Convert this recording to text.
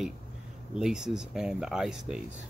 Laces and the eye stays.